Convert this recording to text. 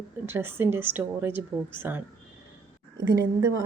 ഡ്രസ്സിന്റെ സ്റ്റോറേജ് ബോക്സാണ്. ഇതിനെന്ത്.